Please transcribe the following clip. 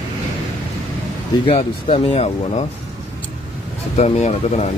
ဒီကသူစတက်မရဘူးပေါ့နော်။စတက်မရတော့ပြဿနာ။